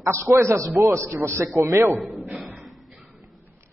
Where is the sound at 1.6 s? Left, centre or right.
Right.